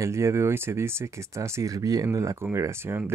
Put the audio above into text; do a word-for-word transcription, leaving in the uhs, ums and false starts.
El día de hoy se dice que está sirviendo en la congregación.